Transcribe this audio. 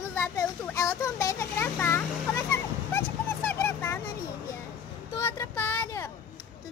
Vamos lá pelo tubo. Ela também vai gravar. Pode começar a gravar, Ana Lívia. Tu atrapalha.